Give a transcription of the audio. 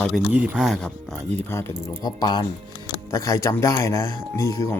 ไปเป็น 25 ครับ25 เป็นหลวงพ่อปาน ถ้าใครจำได้นะ นี่คือของ